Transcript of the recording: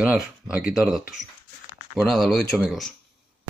A quitar datos. Pues nada, lo dicho, amigos.